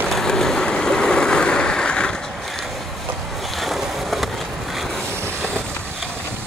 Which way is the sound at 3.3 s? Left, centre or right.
Centre.